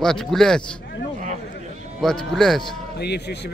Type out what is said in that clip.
وتقولات وتقولات. طيب شي.